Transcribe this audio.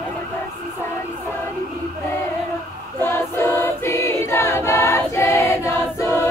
Sali, sali, sali di pena, da sotto da bace, da.